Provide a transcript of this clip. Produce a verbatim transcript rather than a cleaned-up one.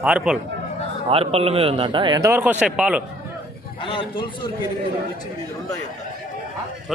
ఆరు పళ్ళు, ఆరు పళ్ళ మీద ఉందంట. ఎంతవరకు వస్తాయి పాలు? తొలసూరుకి ఎనిమిది ఎనిమిది ఇచ్చింది. ఇది రెండో ఈత.